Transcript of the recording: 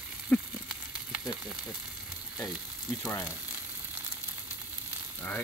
Hey, we trying. All right.